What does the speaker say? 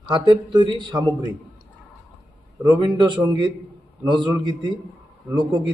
হাতের তৈরি সামগ্রী, রবীন্দ্রসঙ্গীত, নজরুলগীতি, লোকগীতি।